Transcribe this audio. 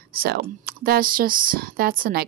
So that's a negative.